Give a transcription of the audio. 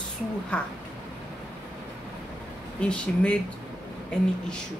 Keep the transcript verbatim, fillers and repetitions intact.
Sue her if she made any issue.